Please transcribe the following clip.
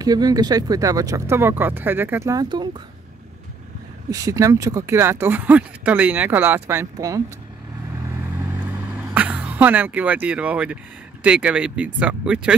Jövünk, és egyfolytában csak tavakat, hegyeket látunk. És itt nem csak a kilátó volt itt a lényeg, a látványpont, hanem ki volt írva, hogy takeaway pizza, úgyhogy.